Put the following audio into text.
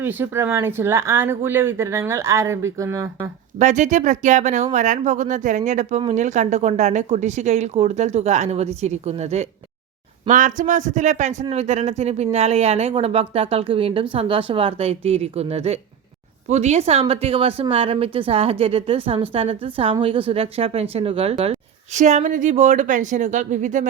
വിഷു പ്രമാണിച്ചുള്ള ആനുകൂല്യ വിതരണങ്ങൾ ആരംഭിക്കുന്നു. ബജറ്റ് പ്രഖ്യാപനവും വരാൻ പോകുന്ന തെരഞ്ഞെടുപ്പും മുന്നിൽ കണ്ടുകൊണ്ടാണ് കുടിശ്ശികയിൽ കൂടുതൽ തുക അനുവദിച്ചിരിക്കുന്നത്. മാർച്ച് മാസത്തിലെ പെൻഷൻ വിതരണത്തിന് പിന്നാലെയാണ് ഗുണഭോക്താക്കൾക്ക് വീണ്ടും സന്തോഷ വാർത്ത എത്തിയിരിക്കുന്നത്. പുതിയ സാമ്പത്തിക വർഷം ആരംഭിച്ച സാഹചര്യത്തിൽ സംസ്ഥാനത്ത് സാമൂഹിക സുരക്ഷാ പെൻഷനുകൾ, ക്ഷേമനിധി ബോർഡ് പെൻഷനുകൾ, വിവിധ